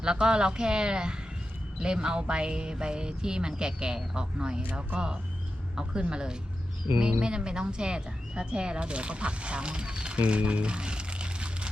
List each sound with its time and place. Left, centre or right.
0.0 s speech: right